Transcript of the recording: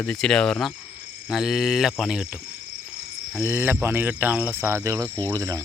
ശ്രദ്ധിച്ചില്ല പറഞ്ഞാൽ നല്ല പണി കിട്ടും. നല്ല പണി കിട്ടാനുള്ള സാധ്യതകൾ കൂടുതലാണ്.